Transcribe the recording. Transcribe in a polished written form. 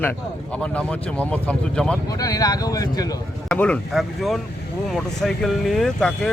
আমার নাম হচ্ছে মোহাম্মদ শামসুজ্জামান। বলুন। একজন পুরো মোটরসাইকেল নিয়ে তাকে।